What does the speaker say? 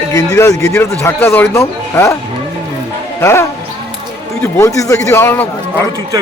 গেঞ্জিটা তো ঝাক্কাস অরিন্দম। হ্যাঁ হ্যাঁ, তুই কিছু বলছিস তো কিছু? আমার না। আমি চুপচাপ।